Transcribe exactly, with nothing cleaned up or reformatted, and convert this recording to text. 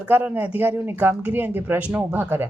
સરકાર અને અધિકારીઓની કામગીરી અંગે પ્રશ્નો ઊભા કર્યા.